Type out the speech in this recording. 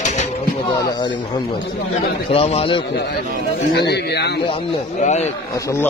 محمد وعلى آل محمد. السلام عليكم. حبيبي يا عم. يا عمنا ما شاء الله.